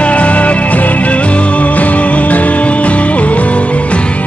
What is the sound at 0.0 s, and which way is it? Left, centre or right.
Music, left.